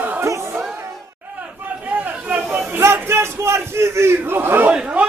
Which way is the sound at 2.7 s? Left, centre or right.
Right.